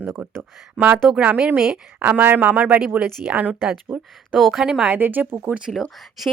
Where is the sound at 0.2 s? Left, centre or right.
Centre.